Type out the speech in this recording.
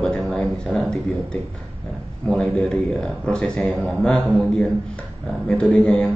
Obat yang lain, misalnya antibiotik. Nah, mulai dari prosesnya yang lama, kemudian metodenya yang